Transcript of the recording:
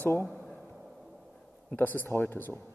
So und das ist heute so.